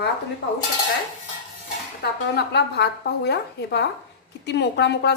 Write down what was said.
तुम्ही पाहू शकताय. आता आपण आपला भात पाहूया. हे पहा किती मोकळा मोकळा.